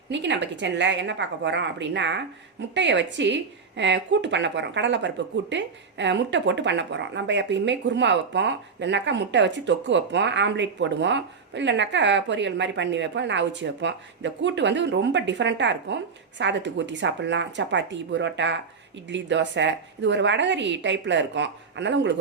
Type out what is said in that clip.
இன்றைக்கி நம்ம கிச்சனில் என்ன பார்க்க போகிறோம் அப்படின்னா, முட்டையை வச்சு கூட்டு பண்ண போகிறோம். கடலைப்பருப்பு கூட்டு முட்டை போட்டு பண்ண போகிறோம். நம்ம எப்பயுமே குருமா வைப்போம், இல்லைனாக்கா முட்டை வச்சு தொக்கு வைப்போம், ஆம்லேட் போடுவோம், இல்லைனாக்கா பொரியல் மாதிரி பண்ணி வைப்போம், இல்லைனா அவிச்சு வைப்போம். இந்த கூட்டு வந்து ரொம்ப டிஃப்ரெண்ட்டாக இருக்கும். சாதத்துக்கு ஊற்றி சாப்பிட்லாம், சப்பாத்தி, புரோட்டா, இட்லி, தோசை. இது ஒரு வடகரி டைப்பில் இருக்கும். அதனால் உங்களுக்கு.